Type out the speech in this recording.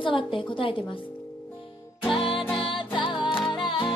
沢って答えてます。金沢。